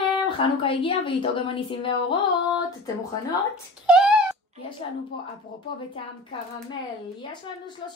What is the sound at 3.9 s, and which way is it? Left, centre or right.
Wail, centre.